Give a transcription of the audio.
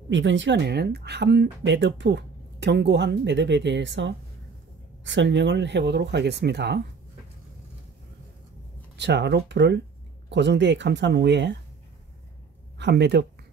이번 시간에는 한 매듭 후 견고한 매듭에 대해서 설명을 해보도록 하겠습니다. 자, 로프를 고정대에 감싼 후에 한 매듭.